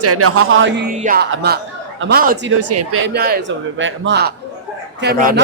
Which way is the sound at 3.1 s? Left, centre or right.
Right.